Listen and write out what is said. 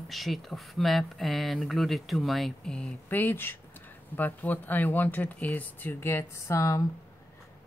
Sheet of map and glued it to my page, but what I wanted is to get some